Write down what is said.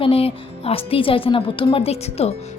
মানে আসতেই চাইছে না, প্রথমবার দেখছে তো।